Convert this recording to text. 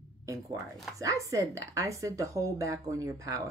inquiry. So I said that. I said to hold back on your power.